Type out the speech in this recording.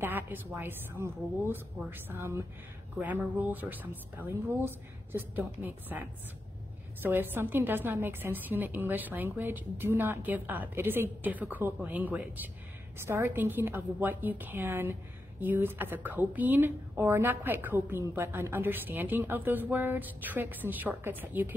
That is why some rules or some grammar rules or some spelling rules just don't make sense. So if something does not make sense to you in the English language, do not give up. It is a difficult language. Start thinking of what you can use as a coping, or not quite coping, but an understanding of those words, tricks and shortcuts that you can